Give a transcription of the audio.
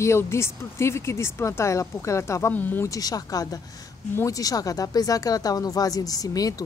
E eu tive que desplantar ela porque ela estava muito encharcada, muito encharcada. Apesar que ela estava no vasinho de cimento,